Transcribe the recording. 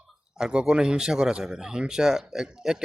আর কখনো হিংসা করা যাবে না। হিংসা এক।